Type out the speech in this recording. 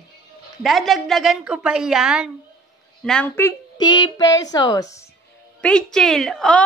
Dadagdagan ko pa iyan ng 50 pesos. Pichil.